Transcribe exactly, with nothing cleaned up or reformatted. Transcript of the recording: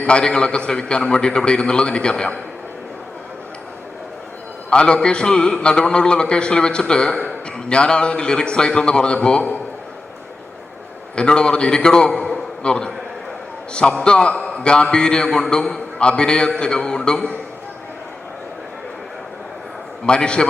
കാര്യങ്ങളൊക്കെ ശ്രവിക്കാനും വേണ്ടിയിട്ട് ഇവിടെ ഇരുന്നുള്ളത് എനിക്കറിയാം. ആ ലൊക്കേഷനിൽ, നടുവണ്ണൂരുള്ള ലൊക്കേഷനിൽ വെച്ചിട്ട് ഞാനാണ് ഇതിന്റെ ലിറിക്സ് റൈറ്റർ എന്ന് പറഞ്ഞപ്പോൾ എന്നോട് പറഞ്ഞു, "ഇരിക്കടോ" എന്ന് പറഞ്ഞു. ശബ്ദ ഗാംഭീര്യം കൊണ്ടും അഭിനയ തികവ് കൊണ്ടും മനുഷ്യ.